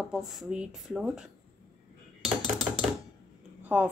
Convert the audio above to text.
Cup of wheat flour, half.